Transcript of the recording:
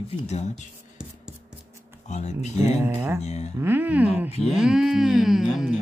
Widać. Ale pięknie. No pięknie. Mniam, mniam.